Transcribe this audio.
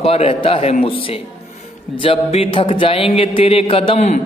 रहता है मुझसे। जब भी थक जाएंगे तेरे कदम।